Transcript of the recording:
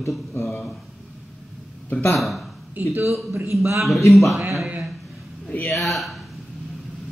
Untuk tentara. Itu berimbang. Berimbang, kan? Ya. Ya.